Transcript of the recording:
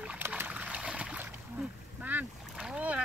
បាន អូ។